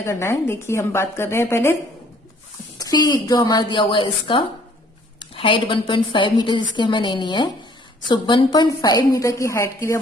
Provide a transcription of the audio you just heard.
करना है। देखिए हम बात कर रहे हैं पहले 3 जो हमारा दिया हुआ है इसका हाइट 1.5 मीटर जिसकी हमें लेनी है। सो 1.5 मीटर की हाइट के लिए।